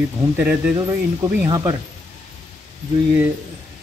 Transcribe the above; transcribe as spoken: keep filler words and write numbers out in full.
घूमते रहते थे, तो इनको भी यहाँ पर जो ये।